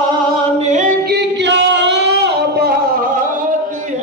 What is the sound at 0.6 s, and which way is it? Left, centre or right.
Singing, right.